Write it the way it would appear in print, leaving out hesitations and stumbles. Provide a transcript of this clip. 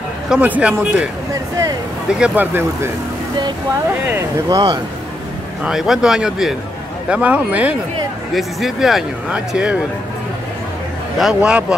¿Cómo se llama usted? Mercedes. ¿De qué parte es usted? De Ecuador. ¿De Ecuador? Ah, ¿y cuántos años tiene? Está más o menos. 17. 17 años. Ah, chévere. Está guapa.